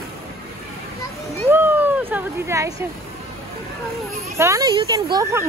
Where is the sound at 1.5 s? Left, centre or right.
Centre.